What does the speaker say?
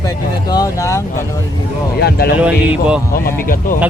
Pwede na to ng 2,000. Ayan, 2,000. Oh, mabigat to.